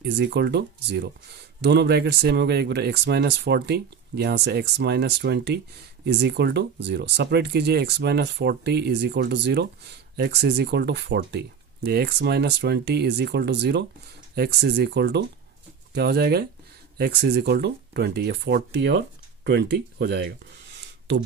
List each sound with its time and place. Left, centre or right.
0.0 s speech: right